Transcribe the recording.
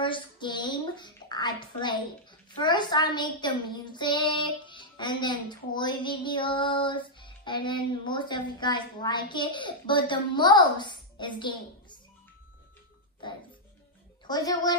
First game I played. First, I make the music and then toy videos, and then most of you guys like it. But the most is games. But toys are what.